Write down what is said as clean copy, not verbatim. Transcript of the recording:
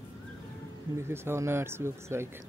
This is how nuts looks like.